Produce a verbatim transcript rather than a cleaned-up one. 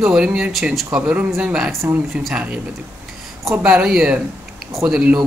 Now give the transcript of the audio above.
دوباره میایم change cover رو می‌زنیم و عکسمون رو می‌تونیم تغییر بدیم. خب، برای خود لوگو.